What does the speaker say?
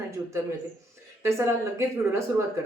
उत्तर मिळतील. तर चला, लगेच व्हिडिओला सुरुवात करा.